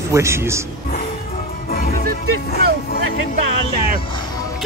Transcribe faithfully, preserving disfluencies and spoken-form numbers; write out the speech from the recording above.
Wishes. There's a disco fucking ball there.